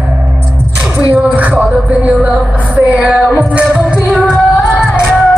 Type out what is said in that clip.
We aren't caught up in your love affair. We'll never be right.